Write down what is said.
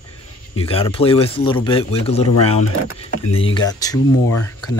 You got to play with a little bit, wiggle it around, and then you got two more.